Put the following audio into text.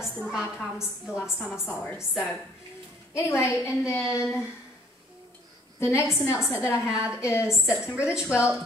Less than 5 times the last time I saw her. So anyway, and then the next announcement that I have is September the 12th.